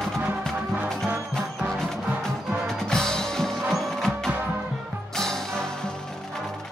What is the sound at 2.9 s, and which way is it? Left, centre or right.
Music, centre.